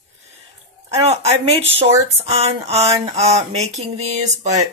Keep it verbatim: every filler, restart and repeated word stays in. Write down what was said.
I don't, I've made shorts on, on, uh, making these, but